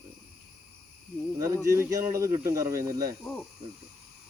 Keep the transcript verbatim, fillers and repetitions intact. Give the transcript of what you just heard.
എന്നാലും ജീവിക്കാനുള്ളത് കിട്ടും കറവേന്നല്ലേ? ഓ. കിട്ടും.